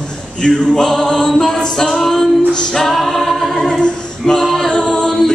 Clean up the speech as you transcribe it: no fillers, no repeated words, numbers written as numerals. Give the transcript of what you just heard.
You are my sunshine, my only.